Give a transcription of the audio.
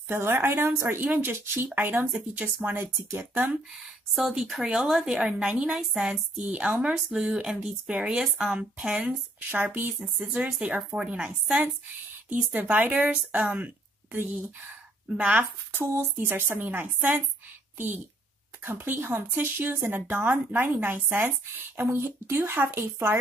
Filler items or even just cheap items if you just wanted to get them. So the Crayola, they are 99 cents. The Elmer's glue and these various pens, Sharpies, and scissors, they are 49 cents. These dividers, the math tools, these are 79 cents. The complete home tissues and a Dawn, 99 cents. And we do have a flyer.